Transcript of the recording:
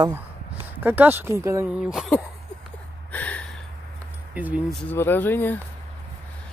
Какашек никогда не нюхал. Извините за выражение.